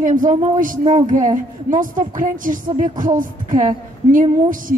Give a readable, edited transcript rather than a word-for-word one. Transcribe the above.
Wiem, złamałeś nogę, non stop kręcisz sobie kostkę. Nie musisz.